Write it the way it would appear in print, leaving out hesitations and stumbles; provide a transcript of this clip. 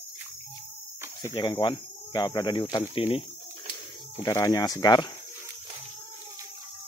Asik ya kawan-kawan, kita berada di hutan seperti ini, udaranya segar.